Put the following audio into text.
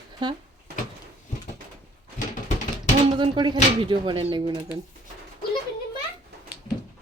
হ্যাঁ, মোর মতন করি খালি ভিডিও বানাই নাগবে না।